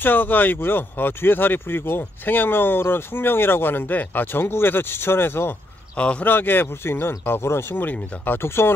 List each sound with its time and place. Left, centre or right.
0.0 s speech: left
5.9 s speech: centre
6.3 s speech: left